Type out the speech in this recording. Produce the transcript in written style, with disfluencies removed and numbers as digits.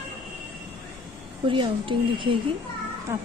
पूरी आउटिंग दिखेगी। आप।